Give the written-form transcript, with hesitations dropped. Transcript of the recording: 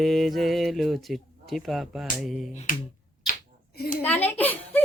జేజేలు చిట్టి పాపాయి. తనకి.